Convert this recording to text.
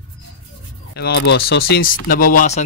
Ayan mga boss, so since nabawasan